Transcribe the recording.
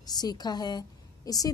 सीखा है। इसी।